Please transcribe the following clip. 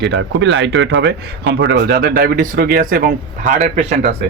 এটা খুবই light weight হবে, কমফোর্টেবল। যাদের ডায়াবেটিস রোগী আছে এবং হার্টের পেশেন্ট আছে।